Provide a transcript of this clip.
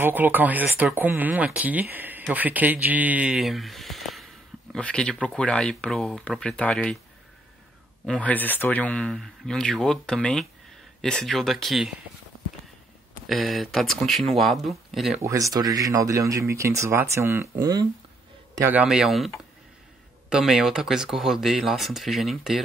Vou colocar um resistor comum aqui. Eu fiquei de procurar aí pro proprietário aí um resistor e um diodo também. Esse diodo aqui tá descontinuado. O resistor original dele é um de 1500 watts, é um 1TH61. Também é outra coisa que eu rodei lá a Santa Efigênia inteira.